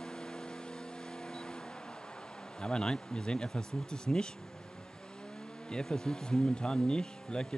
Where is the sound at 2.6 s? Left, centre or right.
Centre.